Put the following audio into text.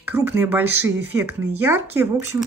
Крупные, большие, эффектные, яркие. В общем,